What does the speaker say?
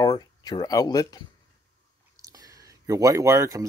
To your outlet. Your white wire comes